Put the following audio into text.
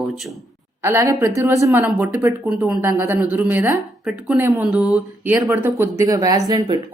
అలాగే ప్రతిరోజు మనం బొట్టు పెట్టుకుంటూ ఉంటాం కదా నుదురు మీద, పెట్టుకునే ముందు ఏర్పడితే కొద్దిగా వ్యాజ్లైన్.